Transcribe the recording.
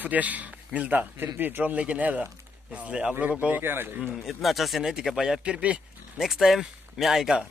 Footage मिलता, फिर भी ड्रोन लेके नहीं आता, इसलिए आप लोगों को इतना अच्छा से नहीं दिखा पाया। फिर भी नेक्स्ट टाइम मैं आएगा।